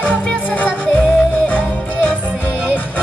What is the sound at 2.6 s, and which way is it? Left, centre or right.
Music, left.